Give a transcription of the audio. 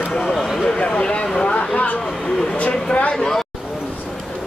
Centrale.